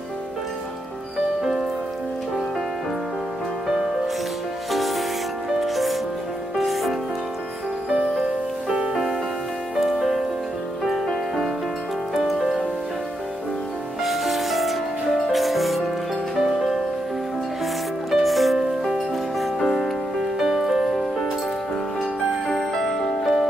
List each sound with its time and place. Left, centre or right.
1.4 s music: centre
4.6 s music: centre
7.9 s music: centre
14.0 s music: centre
18.1 s music: centre
19.4 s music: centre
20.3 s music: centre
22.5 s music: centre